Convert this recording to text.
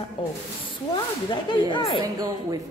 Of Swa. Did I get it right? Single with